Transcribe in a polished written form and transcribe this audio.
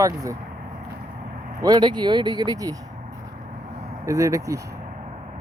লাগছে। ওই এটা কি? ওই এটা কি? এই যে এটা কি?